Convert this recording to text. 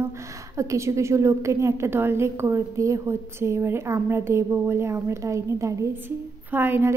কিছু কিছু লোককে নিয়ে একটা দল নিয়ে করে দিয়ে হচ্ছে। এবারে আমরা দেবো বলে আমরা লাইনে দাঁড়িয়েছি। ফাইনালি।